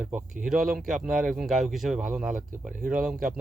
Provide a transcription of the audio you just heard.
পক্ষে। হিরো আলমকে আপনার একজন গায়ক হিসেবে ভালো না লাগতে পারে, হিরো আলমকে আপনার।